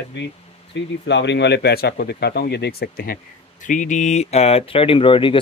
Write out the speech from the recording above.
भी 3D flowering वाले patch आपको दिखाता हूँ। ये देख सकते हैं 3D thread embroidery के।